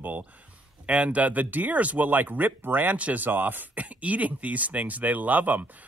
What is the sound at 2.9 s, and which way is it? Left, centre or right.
Speech, right.